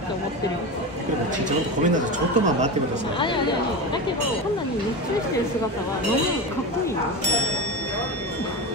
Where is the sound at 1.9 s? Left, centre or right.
Centre.